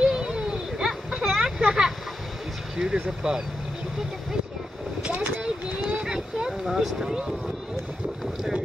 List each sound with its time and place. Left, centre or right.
0.0 s a sound: centre
2.8 s speech: centre
5.9 s boat: centre
6.6 s speech: centre